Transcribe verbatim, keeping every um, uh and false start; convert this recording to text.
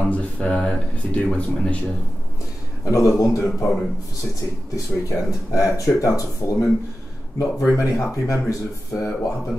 If uh, if they do win something this year. Another London opponent for City this weekend. Uh, trip down to Fulham, and not very many happy memories of uh, what happened.